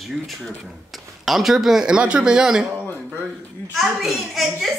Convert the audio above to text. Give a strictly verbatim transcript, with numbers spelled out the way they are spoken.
You tripping. I'm tripping? Am I tripping, Yanni? Bro, you tripping. I mean, at this